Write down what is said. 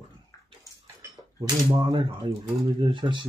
我说我妈那啥，有时候那个像。